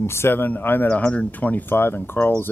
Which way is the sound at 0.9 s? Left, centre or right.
Left.